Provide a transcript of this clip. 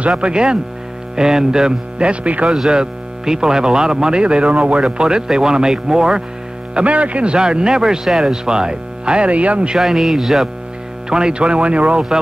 Up again. And that's because people have a lot of money. They don't know where to put it. They want to make more. Americans are never satisfied. I had a young Chinese 20, 21-year-old fellow.